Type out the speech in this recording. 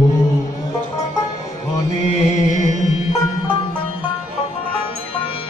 অনেক।